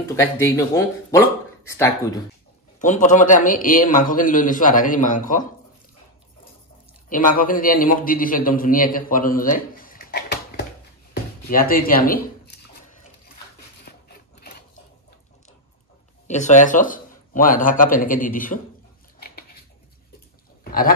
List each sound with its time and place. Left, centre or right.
0.1 s speech: centre
2.8 s a man's voice: left
7.1 s a man's voice: left
11.4 s a sound: left
16.3 s a man's voice: centre
19.1 s a sound: left